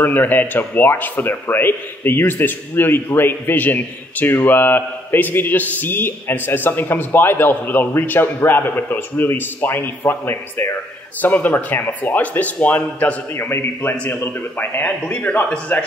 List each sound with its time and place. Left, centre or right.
0.0 s a man's voice: left
14.8 s a man's voice: centre